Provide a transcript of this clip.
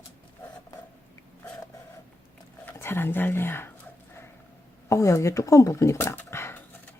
잘 안 잘려요. 여기가 두꺼운 부분이구나.